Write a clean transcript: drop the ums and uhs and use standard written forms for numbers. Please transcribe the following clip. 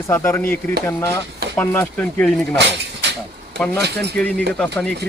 साधारण एकरी त्यांना 50 टन केळी निघणार आहे. 50 टन केळी निघत असताना एकरी.